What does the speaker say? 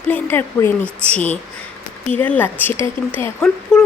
Blender করে নিচ্ছি। চিড়ার লাচ্ছিটা কিন্তু এখন পুরো।